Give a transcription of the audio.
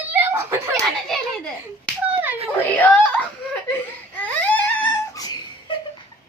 ഇത്. അയ്യോ.